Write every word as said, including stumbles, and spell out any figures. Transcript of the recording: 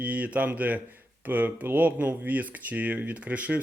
І там, де лопнув віск чи відкришився,